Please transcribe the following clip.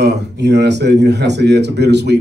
And I said, yeah, it's a bittersweet